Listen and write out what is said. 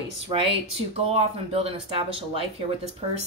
Right? To go off and build and establish a life here with this person.